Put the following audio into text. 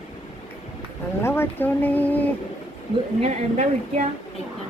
നല്ല പച്ചോണേ. ഇങ്ങനെ എന്താ വിളിക്കാ?